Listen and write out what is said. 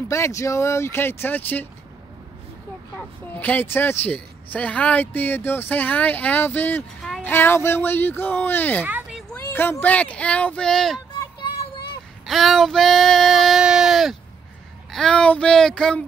Back, Joel. You can't touch it. You can't touch it. You can't touch it. Say hi, Theodore. Say hi, Alvin. Hi, Alvin, where you going? Alvin, where you Come back, Alvin. Come back, Alvin. Alvin. Alvin, come